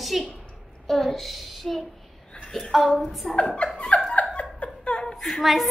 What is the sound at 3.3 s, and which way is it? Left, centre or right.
Speech, left.